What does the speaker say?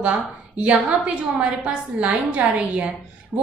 होगा, यहाँ पे जो हमारे पास लाइन जा रही है वो।